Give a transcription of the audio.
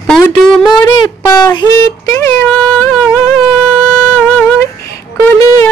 পদুমৰে পাহিতে।